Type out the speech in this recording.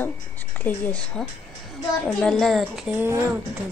Click చేస్తా, మళ్ళీ అది అట్లే ఉంటుంది.